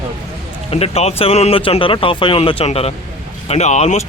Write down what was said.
అంటే టాప్ 7 ఉండొచ్చు అంటారా, టాప్ 5 ఉండొచ్చు అంటారా? అంటే ఆల్మోస్ట్.